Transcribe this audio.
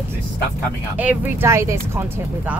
There's stuff coming up. Every day there's content with us.